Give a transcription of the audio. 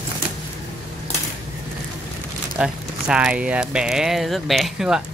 Đây, xài bé, rất bé các bạn.